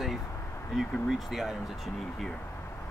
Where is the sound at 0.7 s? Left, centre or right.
Centre.